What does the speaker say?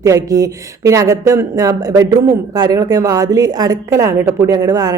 വൃത്തിയാക്കി. പിന്നെ അകത്ത് ബെഡ്റൂമും കാര്യങ്ങളൊക്കെ വാതിൽ അടക്കലാണ് കേട്ടോ, പൊടി അങ്ങോട്ട്.